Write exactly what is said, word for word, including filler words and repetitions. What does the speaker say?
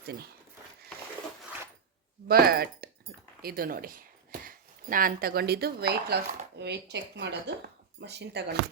But ಇದು ನೋಡಿ, ನಾನು ತಗೊಂಡಿದ್ದು weight loss, weight check ಮಾಡೋದು ಮಷಿನ್ ತಗೊಂಡಿದ್ದು.